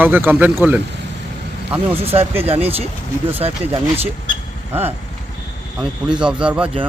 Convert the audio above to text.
কাউকে কমপ্লেন করলেন? আমি ওসি সাহেবকে জানিয়েছি, বিডিও সাহেবকে জানিয়েছি। হ্যাঁ, আমি পুলিশ অবজারভার।